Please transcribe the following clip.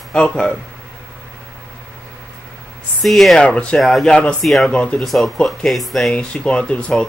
Okay. Ciara, child. Y'all know Ciara going through this whole court case thing. She going through this whole